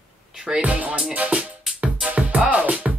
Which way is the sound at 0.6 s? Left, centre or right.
Right.